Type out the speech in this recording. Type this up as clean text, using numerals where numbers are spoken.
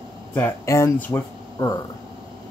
that ends with er.